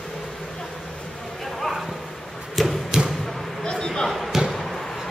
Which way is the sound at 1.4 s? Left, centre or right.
Centre.